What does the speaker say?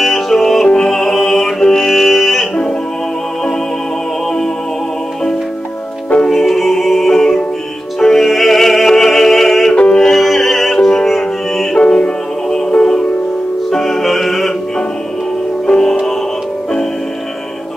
잊어버리며 불빛에 비추기던.